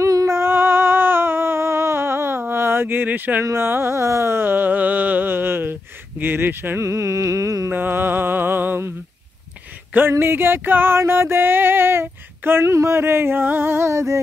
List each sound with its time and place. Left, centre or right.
0.0 s humming: right
0.4 s humming: right
3.5 s music: right
6.8 s music: right
7.7 s music: right
9.9 s music: right